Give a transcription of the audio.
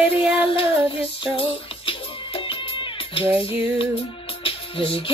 Baby, I love your stroke. Yeah, you.